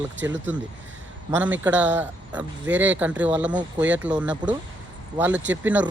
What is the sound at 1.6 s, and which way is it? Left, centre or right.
Speech, centre.